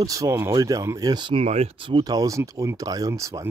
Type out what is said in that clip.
Kurzform heute am 1. Mai 2023.